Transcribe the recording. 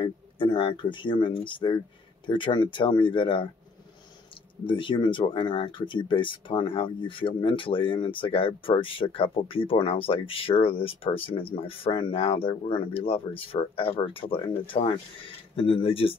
Interact with humans. They're trying to tell me that the humans will interact with you based upon how you feel mentally. And it's like I approached a couple people and I was like, sure, this person is my friend now. That we're going to be lovers forever till the end of time. And then they just